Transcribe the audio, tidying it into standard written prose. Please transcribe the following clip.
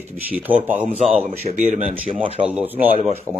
Etmişik, torpağımızı almışıq, verməmişik, maşallah olsun, Ali Baş.